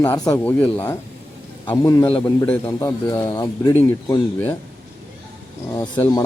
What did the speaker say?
ಆರ್ಸಾಗ ಹೋಗಿಲ್ಲ. ಅಮ್ಮನ ಮೇಲೆ ಬಂದ್ಬಿಟ್ಟೈತೆ ಅಂತ ನಾವು ಬ್ರೀಡಿಂಗ್ ಇಟ್ಕೊಂಡ್ವಿ, ಸೆಲ್.